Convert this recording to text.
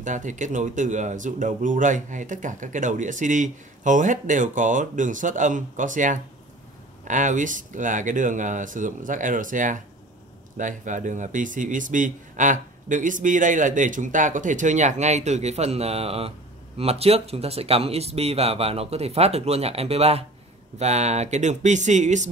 Ta thể kết nối từ dụ đầu Blu-ray hay tất cả các cái đầu đĩa CD, hầu hết đều có đường xuất âm coaxial. AUX là cái đường sử dụng jack RCA đây, và đường PC USB. Đường USB đây là để chúng ta có thể chơi nhạc ngay từ cái phần mặt trước, chúng ta sẽ cắm USB vào và nó có thể phát được luôn nhạc MP3. Và cái đường PC USB.